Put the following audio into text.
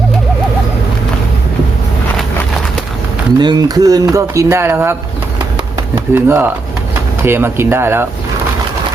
หนึ่งคืนก็กินได้แล้วครับ หนึ่งคืนก็ เทมากินได้แล้ว